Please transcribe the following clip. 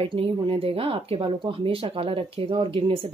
नहीं होने देगा, आपके बालों को हमेशा काला रखेगा और गिरने से।